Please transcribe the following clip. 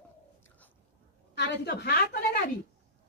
আরে তুই তো ভাত তলে যাবি।